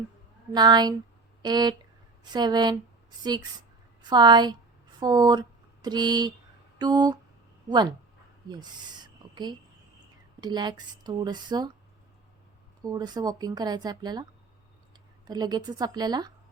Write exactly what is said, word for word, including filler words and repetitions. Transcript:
Nine eight seven six five four three two one. Yes, okay, relax. थोडंसं थोडंसं walking करायचं आहे आपल्याला. तर लगेचच आपल्याला.